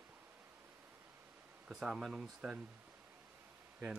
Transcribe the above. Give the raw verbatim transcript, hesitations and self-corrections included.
Kasama nung stand. Yan.